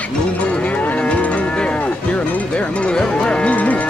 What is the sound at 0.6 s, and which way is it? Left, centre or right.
Moo, left.